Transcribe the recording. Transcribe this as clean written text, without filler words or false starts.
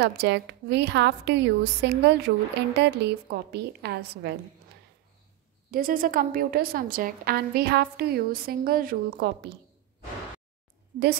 Subject, we have to use single rule interleave copy as well. This is a computer subject and we have to use single rule copy. This